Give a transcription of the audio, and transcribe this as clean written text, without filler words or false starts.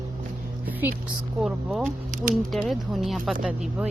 Fix করব, উইন্টারে ধনিয়া পাতা দিব।